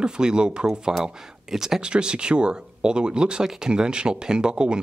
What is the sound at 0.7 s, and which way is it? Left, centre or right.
Speech, centre.